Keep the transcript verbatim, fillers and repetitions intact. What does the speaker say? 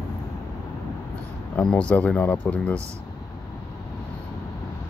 I'm most definitely not uploading this.